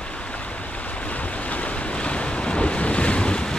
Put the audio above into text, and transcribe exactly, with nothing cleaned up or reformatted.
(no speech)